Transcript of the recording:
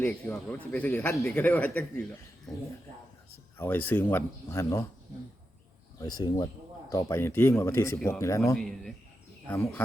เลขสิออกมันสิไปซื้อทันติก็เลยว่าจังซี่ล่ะ เอาไว้ซื้องวดหั่นเนาะ เอาไว้ซื้องวดต่อไปนี่ที่งวดวันที่16นี่แหล้วเนาะ นี่